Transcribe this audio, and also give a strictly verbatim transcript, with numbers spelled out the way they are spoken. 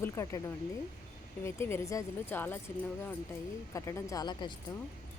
పువ్వులు కట్టడం అండి. ఇవైతే విరజాజులు చాలా చిన్నవిగా ఉంటాయి, కట్టడం చాలా కష్టం.